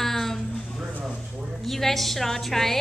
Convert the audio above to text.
You guys should all try